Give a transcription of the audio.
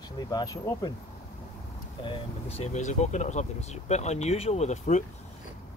Actually bash it open in the same way as a coconut or something, which is a bit unusual with a fruit.